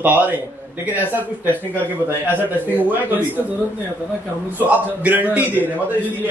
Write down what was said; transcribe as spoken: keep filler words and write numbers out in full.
बता रहे हैं, लेकिन ऐसा कुछ टेस्टिंग करके बताएं, ऐसा टेस्टिंग हुआ है कभी? इसका जरूरत नहीं आता ना कि हम लोग तो आप गारंटी दे रहे हैं, मतलब इसकी।